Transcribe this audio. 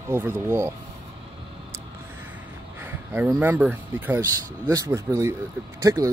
Over the wall. I remember because this was really, particularly.